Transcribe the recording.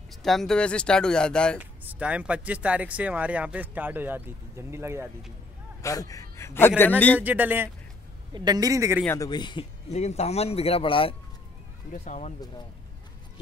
इस टाइम तो वैसे स्टार्ट हो जाता है। इस टाइम 25 तारीख से हमारे यहाँ पे स्टार्ट हो जाती थी, झंडी लग जाती थी। पर देख रहे हो ना, झंडी? जो डले हैं, डंडी नहीं दिख रही यहाँ तो कोई, लेकिन सामान बिखरा पड़ा है, पूरा सामान बिखरा है।